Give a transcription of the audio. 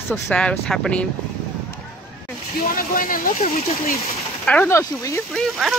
So sad what's happening. Do you want to go in and look or we just leave? I don't know. Should we just leave? I don't